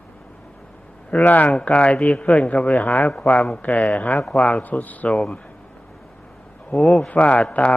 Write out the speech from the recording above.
ร่างกายที่เคลื่อนเข้าไปหาความแก่หาความทรุดโทรม หูฝ้าตา